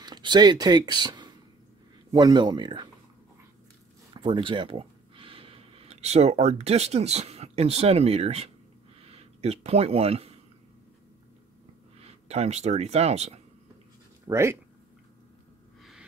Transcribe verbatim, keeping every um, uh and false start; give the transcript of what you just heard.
Say it takes one millimeter, for an example. So our distance in centimeters is zero point one times thirty thousand, right?